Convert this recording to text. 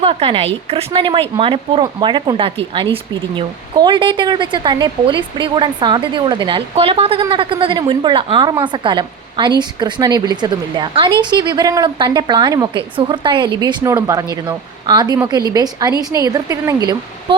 ഒഴിവാക്കാനായി കൃഷ്ണനുമായി മനഃപൂർവ്വം വഴക്കുണ്ടാക്കി അനീഷ് പിരിഞ്ഞു. കോൾ ഡേറ്റകൾ വെച്ച് തന്നെ പോലീസ് പിടികൂടാൻ സാധ്യതയുള്ളതിനാൽ കൊലപാതകം നടക്കുന്നതിന് മുൻപുള്ള 6 മാസക്കാലം അനീഷ് കൃഷ്ണനെ വിളിച്ചതുമില്ല. അനീഷ് ഈ വിവരങ്ങളും തന്റെ പ്ലാനുമൊക്കെ സുഹൃത്തായ ലിബേഷിനോടും പറഞ്ഞിരുന്നു. ആദ്യമൊക്കെ ലിബേഷ് അനീഷിനെ എതിർത്തിരുന്നെങ്കിലും.